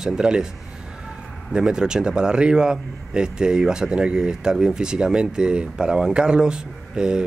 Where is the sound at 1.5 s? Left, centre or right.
Centre.